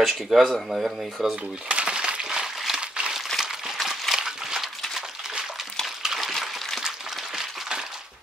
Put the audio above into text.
Бачки газа, наверное, их раздует.